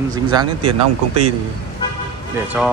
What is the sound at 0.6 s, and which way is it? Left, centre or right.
Speech, right.